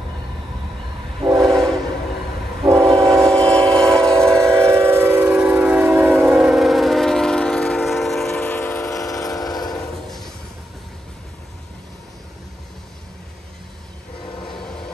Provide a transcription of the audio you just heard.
(no speech)